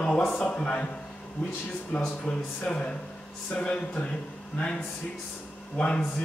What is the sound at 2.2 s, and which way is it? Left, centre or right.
Speech, left.